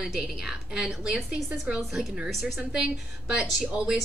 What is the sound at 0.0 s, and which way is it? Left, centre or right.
A woman's voice, centre.